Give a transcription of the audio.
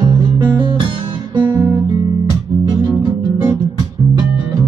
(no speech)